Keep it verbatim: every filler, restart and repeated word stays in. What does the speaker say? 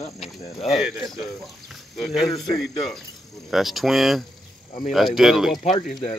Yeah, that's the, the inner city ducks. That's Twin. That's I mean, like, Diddley. What, what park is that?